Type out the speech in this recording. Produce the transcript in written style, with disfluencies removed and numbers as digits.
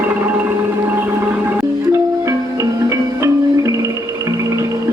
(no speech)